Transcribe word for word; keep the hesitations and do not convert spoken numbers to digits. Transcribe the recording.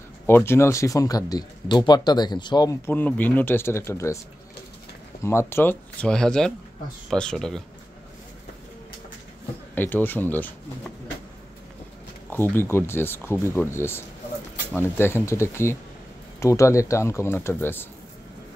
Original chiffon খাড্ডি। Dupatta দেখেন, সম্পূর্ণ ভিন্ন টেস্টের একটা ড্রেস, মাত্র ছয় হাজার পাঁচশো টাকা। এটাও সুন্দর, খুবই গর্জিয়াস, খুবই গর্জিয়াস। মানে দেখেন তো এটা কি, টোটালি একটা আনকমন একটা ড্রেস।